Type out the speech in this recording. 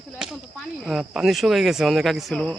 হ্যাঁ, পানি শুকাই গেছে, অনেক আগে ছিল।